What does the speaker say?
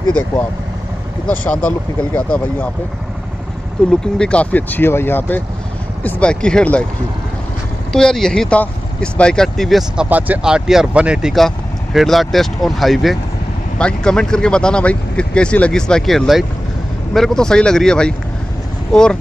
ये देखो आप कितना शानदार लुक निकल के आता है भाई यहाँ पे। तो लुकिंग भी काफ़ी अच्छी है भाई यहाँ पे इस बाइक की हेडलाइट की। तो यार यही था इस बाइक का TVS Apache RTR 180 का headlight test on highway. बाकी कमेंट करके बताना भाई कि कैसी लगी इस बाइक की हेडलाइट। मेरे को तो सही लग रही है भाई। और।